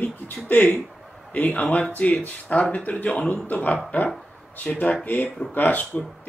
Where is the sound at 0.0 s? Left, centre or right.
Left.